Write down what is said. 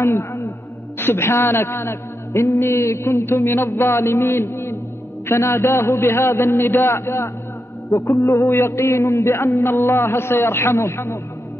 أنت سبحانك إني كنت من الظالمين. فناداه بهذا النداء وكله يقين بأن الله سيرحمه.